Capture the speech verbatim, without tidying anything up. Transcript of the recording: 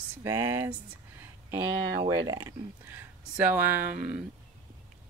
Fast, and we're done. So um.